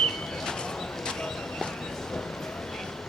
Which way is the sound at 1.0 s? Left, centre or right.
Left.